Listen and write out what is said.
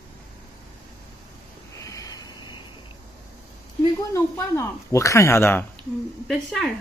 没给我弄坏呢。我看一下的。嗯，别吓人。